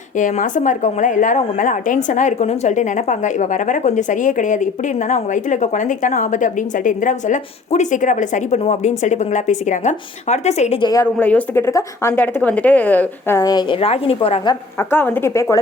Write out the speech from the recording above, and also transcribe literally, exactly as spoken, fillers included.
மாசமாக இருக்கவங்களாம் எல்லாரும் அவங்க மேலே அட்டென்ஷனாக இருக்கணும்னு சொல்லிட்டு நினைப்பாங்க. இவ வர வர கொஞ்சம் சரியே கிடையாது, இப்படி இருந்தாலும் அவங்க வயிற்றுல இருக்க குழந்தைக்கு தானே ஆபத்து அப்படின்னு சொல்லிட்டு இந்திராவை சொல்ல கூடி சீக்கிரம் அவளை சரி பண்ணுவோம் அப்படின்னு சொல்லிட்டு இவங்களா பேசிக்கிறாங்க. அடுத்த சைடு ஜெயா ரூமில் யோசிச்சுக்கிட்டு இருக்க அந்த இடத்துக்கு வந்துட்டு ராகினி போகிறாங்க. அக்கா வந்துட்டு இப்போ கொலை.